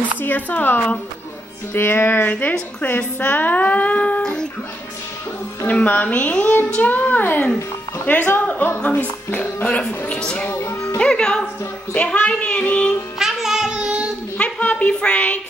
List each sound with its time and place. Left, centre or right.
0.2 s speech: left
1.7 s music: left
2.8 s speech: left
4.2 s speech: centre
5.7 s speech: left
8.0 s music: left
8.9 s speech: left
9.6 s speech: left
10.5 s speech: left
11.0 s speech: centre
13.2 s child singing: centre
14.4 s a sound: left